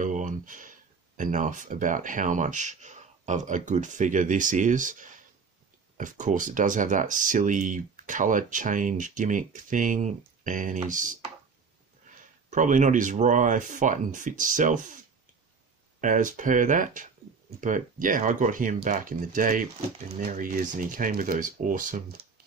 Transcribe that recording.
On enough about how much of a good figure this is. Of course, it does have that silly color change gimmick thing, and he's probably not his wry fighting fit self as per that. But yeah, I got him back in the day, and there he is, and he came with those awesome